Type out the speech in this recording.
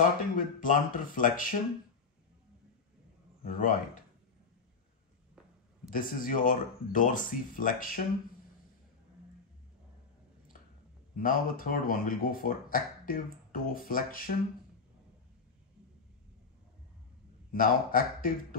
Starting with plantar flexion. Right. This is your dorsiflexion. Now the third one, we'll go for active toe flexion. Now active